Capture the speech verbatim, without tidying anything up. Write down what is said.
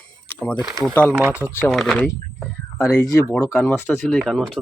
আমাদের টোটাল মাছ হচ্ছে আমাদের এই। আর এই যে বড় কান মাছটা ছিল, এই কান মাছটা।